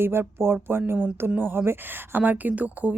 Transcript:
এইবার পর পর নেমন্তন্ন হবে। আমার কিন্তু খুবই।